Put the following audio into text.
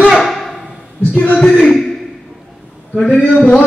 इसकी गलती थी। कंटिन्यू बहुत।